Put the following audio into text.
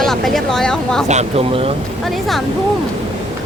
หลับไปเรียบร้อยแล้วของเรา 3 ทุ่มแล้ว ตอนนี้3 ทุ่ม